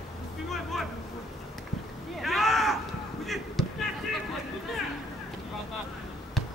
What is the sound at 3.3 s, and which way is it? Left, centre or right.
Basketball bounce, centre.